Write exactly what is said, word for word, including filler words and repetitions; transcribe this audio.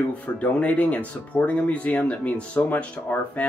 For donating and supporting a museum that means so much to our family.